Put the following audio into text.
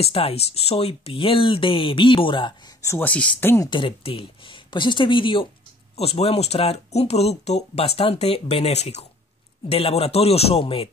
Estáis? Soy Piel de Víbora, su asistente reptil. Pues este vídeo os voy a mostrar un producto bastante benéfico del laboratorio Somet.